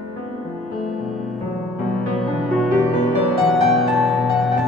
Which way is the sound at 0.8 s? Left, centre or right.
Centre.